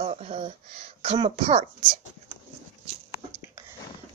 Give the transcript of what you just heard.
come apart.